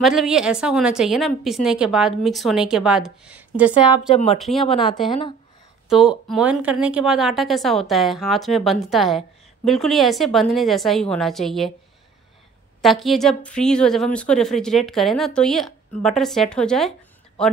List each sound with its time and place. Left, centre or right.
0.0 s a woman's voice: centre
4.1 s speech: centre
4.4 s a woman's voice: centre
5.9 s a woman's voice: centre
12.8 s a woman's voice: centre